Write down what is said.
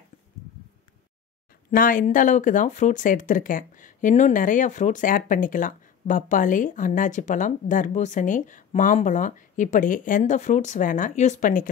நான் இந்த அளவுக்கு தான் ஃப்ரூட்ஸ் எடுத்திருக்கேன். இன்னும் நிறையா ஃப்ரூட்ஸ் ஆட் பண்ணிக்கலாம். பப்பாளி, அன்னாச்சி பழம், தர்பூசணி, மாம்பழம், இப்படி எந்த ஃப்ரூட்ஸ் வேணால் யூஸ் பண்ணிக்கலாம்.